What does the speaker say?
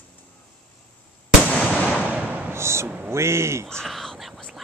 Sweet. Wow, that was